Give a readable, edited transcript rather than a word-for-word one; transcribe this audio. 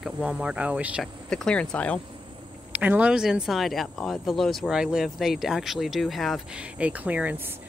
At Walmart, I always check the clearance aisle. And Lowe's inside, at the Lowe's where I live, they actually do have a clearance.